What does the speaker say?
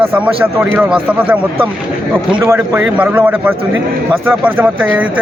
సమస్యలతో ఈరోజు వస్త్ర పరిశ్రమ మొత్తం కుంటుపడిపోయి మరుగున పడే పరిస్థితి ఉంది. వస్త్ర పరిశ్రమ ఏదైతే